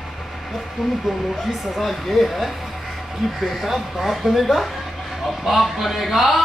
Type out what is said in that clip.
अब तुम दोनों की सजा ये है कि बेटा बाप बनेगा और बाप बनेगा।